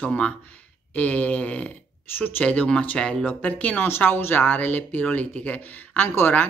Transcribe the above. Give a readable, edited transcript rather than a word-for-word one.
Insomma, succede un macello per chi non sa usare le pirolitiche. Ancora.